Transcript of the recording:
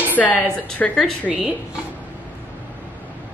It says trick or treat.